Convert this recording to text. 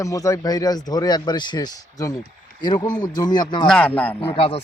Mosaic virus ধরে একবারে শেষ জমি, এরকম জমি আপনার আছে? না, না, কোনো গাছ আছে?